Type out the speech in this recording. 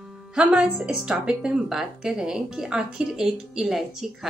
हम आज इस टॉपिक पे हम बात कर रहे हैं कि आखिर एक इलायची खा।